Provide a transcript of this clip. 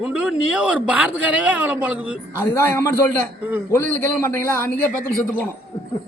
குண்டு நீயே ஒரு பாரதக்காரவே அவ்வளோ பழகுது. அதுதான் எங்க அம்மா சொல்லிட்டேன், பிள்ளைங்களுக்கு கல்யாணம் பண்றீங்களா அன்னைக்கே பெத்தம் செத்து போகணும்.